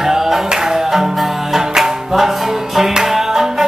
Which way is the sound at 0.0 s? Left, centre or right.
Centre.